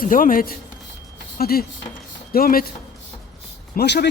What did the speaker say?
Devam et. Hadi. Devam et. Maşa.